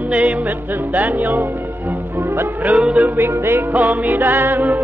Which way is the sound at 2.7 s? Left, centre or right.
Centre.